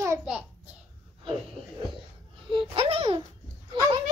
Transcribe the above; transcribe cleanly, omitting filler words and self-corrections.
Emmy.